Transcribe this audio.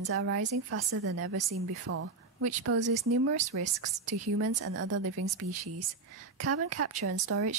Are rising faster than ever seen before, which poses numerous risks to humans and other living species. Carbon capture and storage.